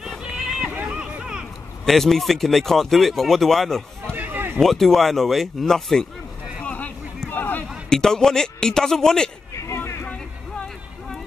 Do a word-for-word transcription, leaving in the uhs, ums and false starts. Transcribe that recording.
There's me thinking they can't do it, but what do I know? What do I know, eh? Nothing. He don't want it. He doesn't want it.